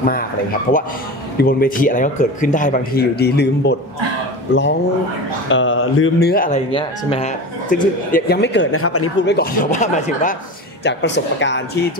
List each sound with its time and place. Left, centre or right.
0.0 s speech: centre
5.5 s speech: left